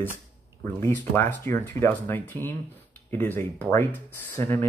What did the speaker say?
Released last year in 2019. It is a bright cinnamon.